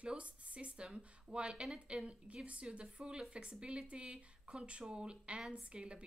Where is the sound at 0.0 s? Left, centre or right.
Right.